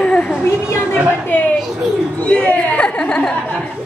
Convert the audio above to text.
Will you be on there one day? Yeah.